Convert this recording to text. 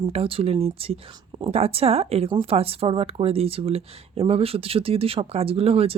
আমটাও ছুলে নিচ্ছি। আচ্ছা, এরকম ফাস্ট ফরওয়ার্ড করে দিয়েছি বলে এরমভাবে সত্যি সত্যি যদি সব কাজগুলো হয়েছে।